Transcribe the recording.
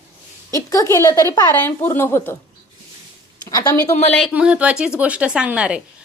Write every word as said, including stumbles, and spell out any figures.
इतकं केलं तरी पारायण पूर्ण होतं. आता मी तुम्हाला एक महत्त्वाचीच गोष्ट सांगणार आहे.